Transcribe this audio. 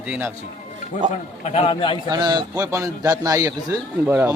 જઈને આવશે અને કોઈ પણ જાતના આવી શકશે. બરાબર.